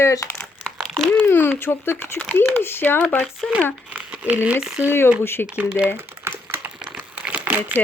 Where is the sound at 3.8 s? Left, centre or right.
Right.